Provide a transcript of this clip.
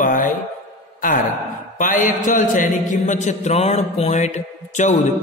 R. પાઈ એક ચલ છે, એની કિંમત છે 3.14.